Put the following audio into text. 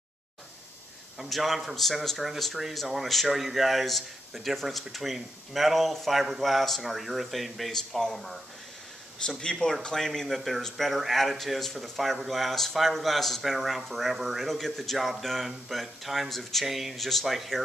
I'm John from Sinister Industries. I want to show you guys the difference between metal, fiberglass, and our urethane-based polymer. Some people are claiming that there's better additives for the fiberglass. Fiberglass has been around forever. It'll get the job done, but times have changed, just like hair.